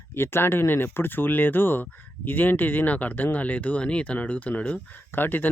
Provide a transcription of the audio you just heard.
ఇట్లాంటివి నేను ఎప్పుడు చూడలేదు, ఇదేంటిది నాకు అర్థం కాలేదు అని ఇతను అడుగుతున్నాడు. కాబట్టి ఇతను.